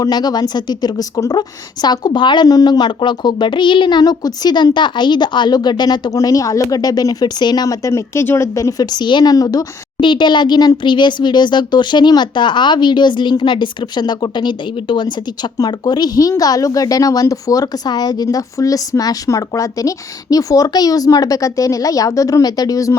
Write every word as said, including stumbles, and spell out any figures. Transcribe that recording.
ಮೋಡ್ನಾಗ ಒಂದು ಸತಿ ತಿರ್ಗಿಸ್ಕೊಂಡ್ರು ಸಾಕು. ಭಾಳ ನುಣ್ಣಗೆ ಮಾಡ್ಕೊಳಕ್ಕೆ ಹೋಗ್ಬೇಡ್ರಿ. ಇಲ್ಲಿ ನಾನು ಕುದಿಸಿದಂಥ ಐದು ಆಲೂಗಡ್ಡೆನ ತೊಗೊಂಡೇನಿ. ಆಲೂಗಡ್ಡೆ ಬೆನಿಫಿಟ್ಸ್ ಏನ ಮತ್ತು ಮೆಕ್ಕೆಜೋಳದ ಬೆನಿಫಿಟ್ಸ್ ಏನು ಅನ್ನೋದು ಡೀಟೇಲ್ ಆಗಿ ನಾನು ಪ್ರೀವಿಯಸ್ ವೀಡಿಯೋಸ್ದಾಗ ತೋರ್ಸೇನಿ ಮತ್ತು ಆ ವೀಡಿಯೋಸ್ ಲಿಂಕ್ನ ಡಿಸ್ಕ್ರಿಪ್ಷನ್ದಾಗ ಕೊಟ್ಟೇನಿ, ದಯವಿಟ್ಟು ಒಂದು ಸತಿ ಚೆಕ್ ಮಾಡ್ಕೋರಿ. ಹಿಂಗೆ ಆಲೂಗಡ್ಡೆನ ಒಂದು ಫೋರ್ಕ್ ಸಹಾಯದಿಂದ ಫುಲ್ ಸ್ಮ್ಯಾಶ್ ಮಾಡ್ಕೊಳತ್ತೇನಿ. ನೀವು ಫೋರ್ಕ ಯೂಸ್ ಮಾಡ್ಬೇಕಂತೇನಿಲ್ಲ, ಯಾವುದಾದ್ರೂ ಮೆಥಡ್ ಯೂಸ್.